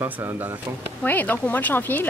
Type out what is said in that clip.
Pense à la dernière fois. Oui, donc au mois de janvier,